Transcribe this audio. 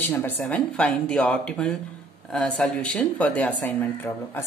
Question number 7, find the optimal solution for the assignment problem.